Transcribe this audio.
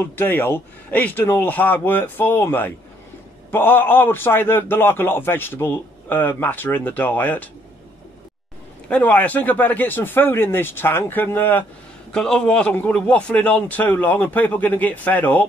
Deal. He's done all the hard work for me. But I would say they like a lot of vegetable matter in the diet. Anyway, I think I better get some food in this tank, and because otherwise I'm going to be waffling on too long and people are going to get fed up.